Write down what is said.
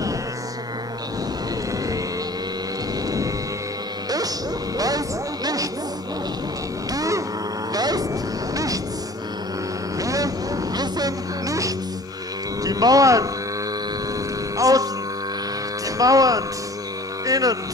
Ich weiß nichts. Du weißt nichts. Wir wissen nichts. Die Mauern außen, die Mauern innen.